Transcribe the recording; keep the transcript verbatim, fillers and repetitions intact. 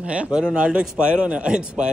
है भाई, Ronaldo expire होने इंस्पायर।